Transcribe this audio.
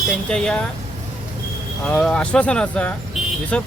त्यांच्या या आश्वासनाचा विसर.